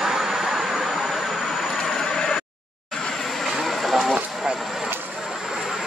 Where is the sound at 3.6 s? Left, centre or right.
Centre.